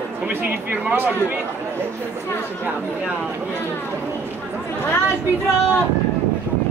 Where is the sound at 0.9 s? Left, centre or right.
Right.